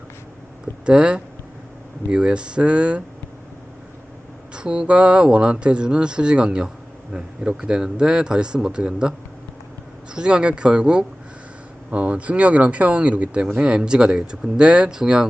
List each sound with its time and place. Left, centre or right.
0.6 s speech: right
4.5 s speech: centre
10.2 s speech: centre
13.6 s speech: centre